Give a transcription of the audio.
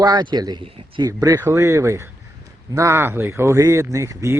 Цих брехливих, наглих, огидних.